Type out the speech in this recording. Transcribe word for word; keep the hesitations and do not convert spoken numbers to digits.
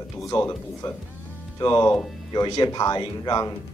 独奏的部分，就有一些爬音，让。